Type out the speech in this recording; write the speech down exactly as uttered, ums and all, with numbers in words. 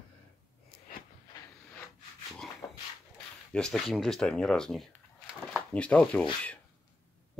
Я с такими листами ни разу не, не сталкивался.